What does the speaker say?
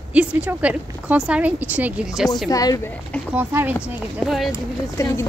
İsmi çok garip. Konservenin içine gireceğiz şimdi. Konserve. Konservenin içine gireceğiz. Bu arada dibi gözüken.